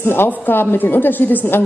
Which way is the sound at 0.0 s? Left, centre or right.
Left.